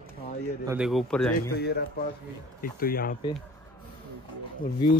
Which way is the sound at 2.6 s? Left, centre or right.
Left.